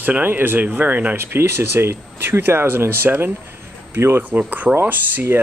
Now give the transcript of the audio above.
Tonight is a very nice piece. It's a 2007 Buick LaCrosse.